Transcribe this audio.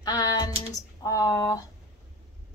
And our